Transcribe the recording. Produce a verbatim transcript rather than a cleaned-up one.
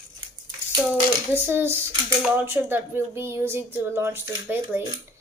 So this is the launcher that we'll be using to launch this Beyblade.